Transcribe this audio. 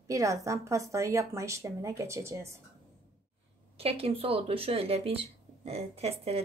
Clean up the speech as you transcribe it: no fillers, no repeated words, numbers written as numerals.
Birazdan pastayı yapma işlemine geçeceğiz. Kekim soğudu. Şöyle bir testere.